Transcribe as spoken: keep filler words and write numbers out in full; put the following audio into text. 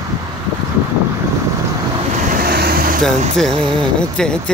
Tin, tin, tin.